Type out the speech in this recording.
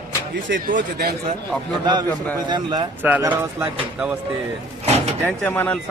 विषय तोच आहे त्यांचा. 10-20 रुपये त्यांना करावंच लागतील तेव्हाच ते असं त्यांच्या मनाला.